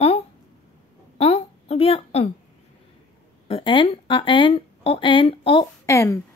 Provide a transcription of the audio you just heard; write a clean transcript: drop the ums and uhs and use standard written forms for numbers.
On, on ou bien on. E N, A N, O N, O M.